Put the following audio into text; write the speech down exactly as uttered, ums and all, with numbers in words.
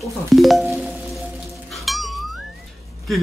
우선.